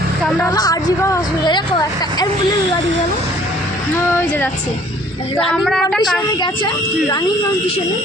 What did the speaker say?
তো আমরা আরজিকর হসপিটালে দেখো একটা অ্যাম্বুলেন্স গাড়ি গেল। ওই যে যাচ্ছে। তো আমরা একটা গেছে রানিং কন্ডিশনে।